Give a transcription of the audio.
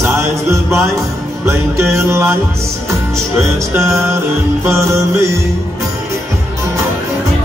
Besides the bright blinking lights stretched out in front of me.